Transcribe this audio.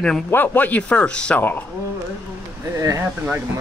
And what you first saw? Well, it happened like a month.